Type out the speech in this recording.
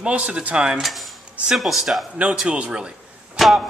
Most of the time, simple stuff, no tools really. Pop.